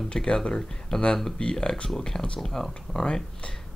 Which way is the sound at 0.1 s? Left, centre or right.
Centre.